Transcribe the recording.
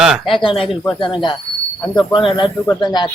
Giga Nayakkar போட்டானுங்க. அங்கே போன letter கொடுத்தாங்க.